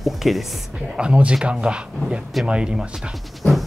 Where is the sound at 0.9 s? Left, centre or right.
Centre.